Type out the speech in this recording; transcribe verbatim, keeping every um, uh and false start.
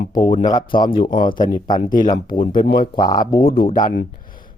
ปูนนะครับ ซ้อมอยู่อสนิทปันที่ลำพูนเป็นมวยขวาบูดุดัน